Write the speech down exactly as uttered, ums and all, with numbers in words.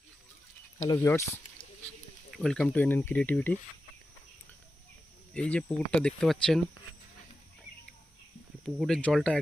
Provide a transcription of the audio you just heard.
Hello viewers, welcome to N N Creativity. এই যে পুকুরটা দেখতে পাচ্ছেন, এই পুকুরের জলটা।